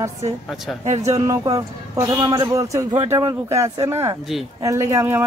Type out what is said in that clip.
মারছে। আচ্ছা। এর জন্য প্রথম আমার বলছে, ওই ভয়টা আমার বুকে আছে না, এর লেগে আমি আমার।